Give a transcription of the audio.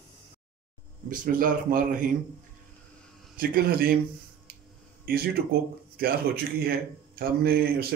बिस्मिल्लाहिर्रहमानिर्रहीम। Chicken haleem easy to cook तैयार हो चुकी है। हमने उसे।